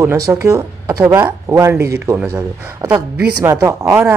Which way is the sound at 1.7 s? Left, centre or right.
Right.